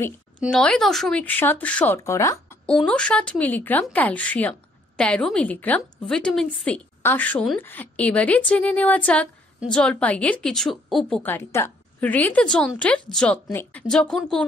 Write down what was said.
9.7 শর্করা, 59 milligram calcium, 13 milligram vitamin C. আসুন এবারে জেনে নেওয়া যাক জলপাইয়ের কিছু উপকারিতা। হৃদযন্ত্রের যত্নে, যখন কোন